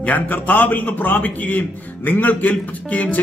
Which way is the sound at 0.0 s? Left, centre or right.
Left.